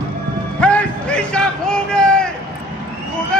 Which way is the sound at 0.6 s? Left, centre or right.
Centre.